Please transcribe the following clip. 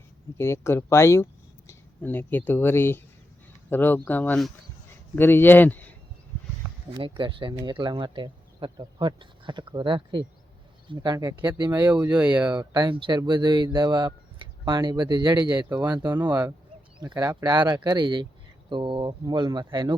એક પાયું અને કીધું વરી રોગ ગામાં ગરી જાય ને નહીં કરશે નહીં, એટલા માટે ફટોફટ ખટકો રાખી. કારણ કે ખેતીમાં એવું જોઈએ, ટાઈમસર બધું દવા પાણી બધું જડી જાય તો વાંધો ન આવે, નકર આપણે આરા કરી જઈએ તો મોલમાં થાય.